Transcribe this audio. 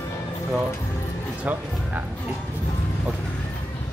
Hello. It's Okay.